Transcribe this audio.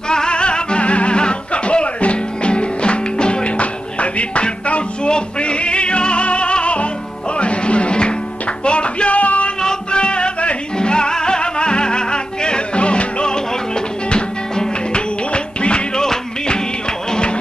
Cama. Le despierta un su frío. Por Dios, no te dejes cama, que son los suspiros míos.